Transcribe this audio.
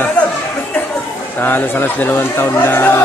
Halos 2 taon na.